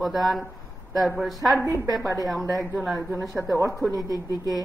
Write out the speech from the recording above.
প্রদান, তারপরে সার্বিক ব্যাপারে আমরা একজন আরেকজনের সাথে অর্থনৈতিক দিকে।